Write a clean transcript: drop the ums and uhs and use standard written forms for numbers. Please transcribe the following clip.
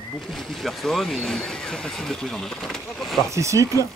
Beaucoup, beaucoup de personnes et très facile de prise en main. Par cycle.